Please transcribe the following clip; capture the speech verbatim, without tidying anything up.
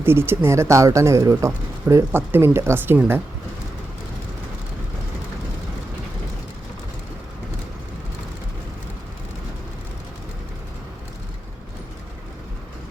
തിരിച്ച് നേരെ താഴോട്ട് തന്നെ വരും കേട്ടോ. ഒരു പത്ത് മിനിറ്റ് റെസ്റ്റിംഗ് ഉണ്ട്.